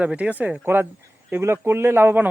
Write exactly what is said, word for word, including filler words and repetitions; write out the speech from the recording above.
যাবে, ঠিক আছে? করা এগুলো করলে লাভবান।